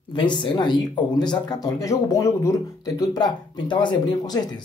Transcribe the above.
Vencendo aí a Universidade Católica. É jogo bom, jogo duro, tem tudo para pintar uma zebrinha com certeza.